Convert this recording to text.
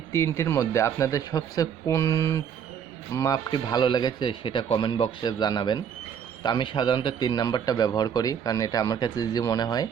তিনটির মধ্যে আপনাদের সবচেয়ে কোন মাপটি ভালো লেগেছে সেটা কমেন্ট বক্সে জানাবেন। তো আমি সাধারণত 3 নাম্বারটা ব্যবহার করি, কারণ এটা আমার কাছে ইজি মনে হয়।